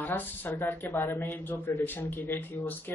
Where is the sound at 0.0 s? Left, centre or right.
Left.